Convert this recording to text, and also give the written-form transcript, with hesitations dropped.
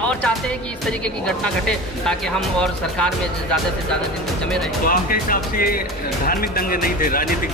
और चाहते हैं कि इस तरीके की घटना घटे ताकि हम और सरकार में ज़्यादा से ज़्यादा दिन तक जमे रहें। तो आपके हिसाब से धार्मिक दंगे नहीं थे, राजनीतिक?